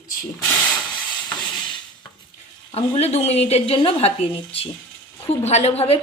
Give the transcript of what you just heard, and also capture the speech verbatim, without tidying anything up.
আমগুলো দু মিনিটের জন্য ভাপিয়ে নিচ্ছি। খুব ভালোভাবে।